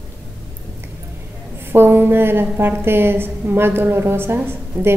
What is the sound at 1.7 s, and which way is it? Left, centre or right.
A woman's voice, right.